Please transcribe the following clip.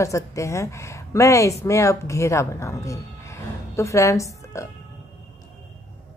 कर सकते हैं। मैं इसमें अब घेरा बनाऊंगी। तो फ्रेंड्स।